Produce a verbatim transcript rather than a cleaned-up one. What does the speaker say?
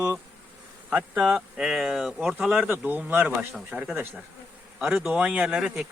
Hatta e, ortalarda doğumlar başlamış arkadaşlar. Arı doğan yerlere tekrar.